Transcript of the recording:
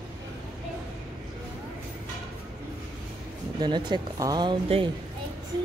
Gonna take all day.